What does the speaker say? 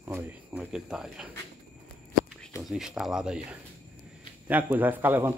Olha aí como é que ele tá aí, ó. Pistãozinho instalado aí, ó. Tem uma coisa, vai ficar levando.